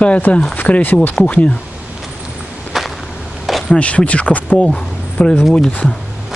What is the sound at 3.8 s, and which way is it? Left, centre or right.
Speech, left.